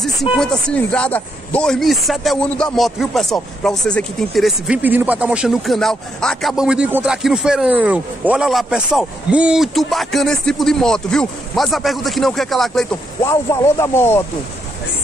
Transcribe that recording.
50 cilindrada, 2007 é o ano da moto, viu, pessoal? Pra vocês aqui que tem interesse, vem pedindo pra estar mostrando no canal. Acabamos de encontrar aqui no feirão. Olha lá, pessoal, muito bacana esse tipo de moto, viu? Mas a pergunta que não quer calar, Cleiton, qual o valor da moto?